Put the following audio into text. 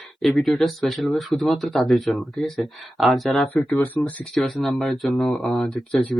এই ভিডিওটা স্পেশাল হবে শুধুমাত্র তাদের জন্য, ঠিক আছে? আর যারা 50% বা 60% নাম্বারের জন্য দেখতে চাইছে।